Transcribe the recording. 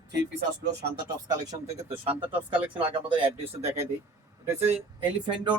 Three piece আসলো Shanta tops collection থেকে। তো শান্তা টপস কালেকশন আগে আমাদের অ্যাড্রেসটা দেখাই দিই। এটা হচ্ছে এলিফ্যান্ট।